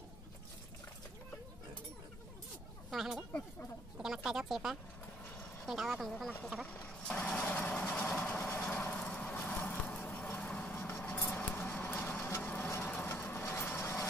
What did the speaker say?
Ide matchotjok, chegipa. Ian da·o gongguko mo, bi·sako.